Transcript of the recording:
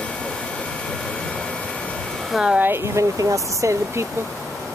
All right, you have anything else to say to the people?